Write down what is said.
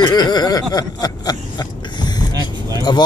Actually, Of